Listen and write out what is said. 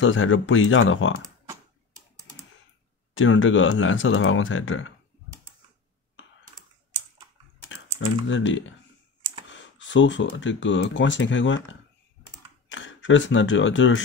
色材质不一样的话，进入这个蓝色的发光材质，然后在这里搜索这个光线开关。这次呢，主要就是。